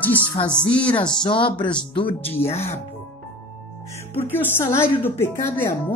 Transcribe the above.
Desfazer as obras do diabo. Porque o salário do pecado é a morte.